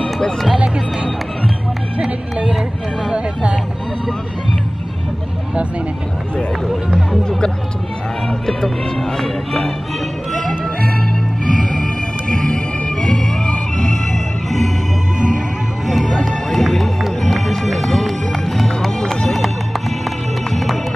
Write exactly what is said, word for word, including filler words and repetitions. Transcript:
I like his name. One eternity later. His hat. That's Lena. You're gonna have to get the. Why are you waiting for one person to go?